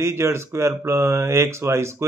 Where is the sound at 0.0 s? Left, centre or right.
Right.